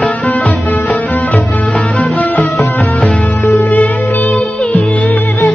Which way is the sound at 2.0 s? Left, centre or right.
Left.